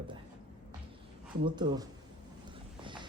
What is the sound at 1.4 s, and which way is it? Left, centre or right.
Speech, centre.